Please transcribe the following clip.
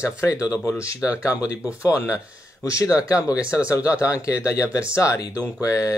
A freddo dopo l'uscita dal campo di Buffon, uscita dal campo che è stata salutata anche dagli avversari, dunque.